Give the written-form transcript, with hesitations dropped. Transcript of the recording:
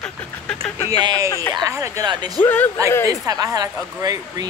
Yay. I had a good audition. Like this time I had like a great read.